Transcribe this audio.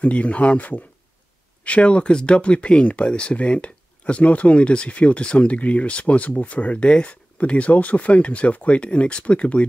and even harmful. Sherlock is doubly pained by this event, as not only does he feel to some degree responsible for her death, but he has also found himself quite inexplicably